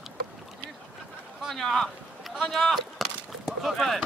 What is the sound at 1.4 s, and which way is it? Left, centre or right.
Speech, centre.